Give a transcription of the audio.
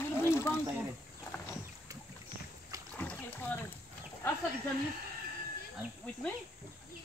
Will bring bangko. Okay, pare. Asa ka dyan? With me?